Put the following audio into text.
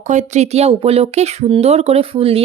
অক্ষয় তৃতীয়া উপলক্ষে সুন্দর করে ফুল দিয়ে।